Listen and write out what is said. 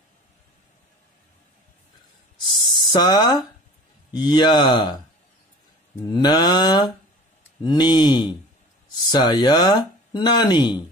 Sa, ya, na, ni. Saya Nani.